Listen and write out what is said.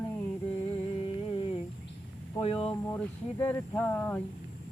রে, কয় মুর্শিদের ঠাই।